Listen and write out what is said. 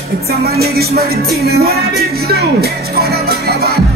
And tell my niggas murder team. What that bitch do?